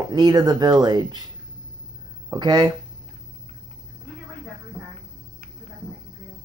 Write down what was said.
Need of the village. Okay? You can leave everything. It's the best thing to do.